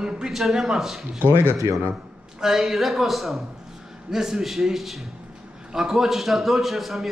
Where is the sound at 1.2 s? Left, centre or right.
Right.